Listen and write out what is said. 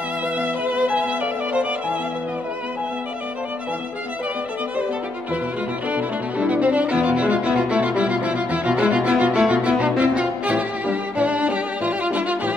(no speech)